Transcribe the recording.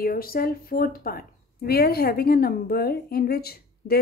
Yourself fourth part. We are having a number in which there